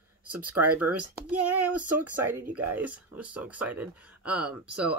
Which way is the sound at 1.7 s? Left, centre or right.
Right.